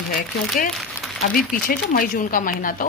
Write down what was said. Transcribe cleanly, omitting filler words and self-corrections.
है, क्योंकि अभी पीछे जो मई जून का महीना था।